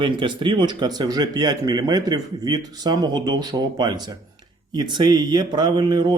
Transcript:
Маленька стрілочка — це вже 5 мм від самого довшого пальця. І це і є правильний розмір.